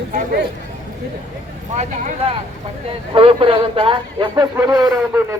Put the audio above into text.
ಹಾಗೂ ಮಾಜಿ ಜಿಲ್ಲಾ ಪಂಚಾಯತ್ ಸದಸ್ಯರಾದಂತಹ ಎಸ್.ಎಸ್. ಅವರ ಒಂದು.